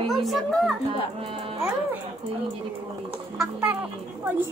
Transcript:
Bisa nggak? Aku ingin jadi polisi. Aku pengen polisi.